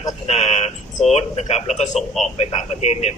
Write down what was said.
พัฒนาโค้ดนะครับแล้วก็ส่งออกไปต่างประเทศเนี่ย